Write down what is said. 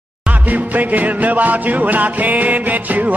I keep thinking about you and I can't get you.